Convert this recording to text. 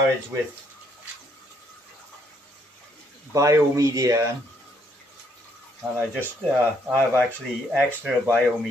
With biomedia, and I have actually extra biomedia.